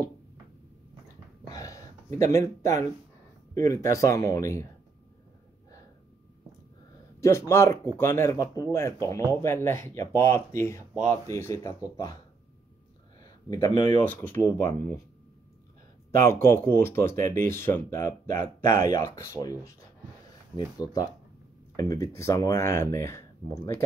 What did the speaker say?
Mitä me nyt tää nyt yritetään sanoa, niin jos Markku Kanerva tulee ton ovelle ja vaatii sitä, mitä me on joskus luvannut. Tää on K16 edition, tää jakso just. Niin emme vitti sanoa ääneen, mutta ne.